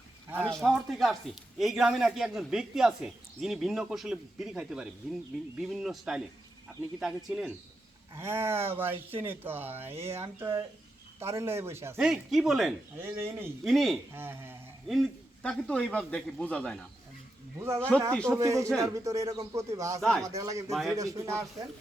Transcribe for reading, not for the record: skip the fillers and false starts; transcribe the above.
আমি শহর থেকে আসছি। এই গ্রামে নাকি একজন ব্যক্তি আছে যিনি ভিন্ন কৌশলে বিড়ি খাইতে পারে, বিভিন্ন স্টাইলে। আপনি কি তাকে চিনেন? হ্যাঁ ভাই, চিনি তো। এই আমি তো তারে লয়ে বসে আছি। এই কি বলেন? এই যে ইনি। ইনি? হ্যাঁ হ্যাঁ হ্যাঁ। ইনি, তাকে তো এইভাবে দেখে বোঝা যায় না। বোঝা যায় না, সত্যি, সত্যি বলছেন? তবে এনার ভিতরে এরকম প্রতিভা আছে। তাই? আমাদের এলাকার ভিতরে যেটা ভাই, আপনি একটু শুনে আসছেন।